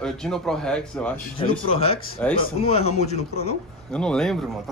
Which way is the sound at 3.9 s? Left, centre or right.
Centre.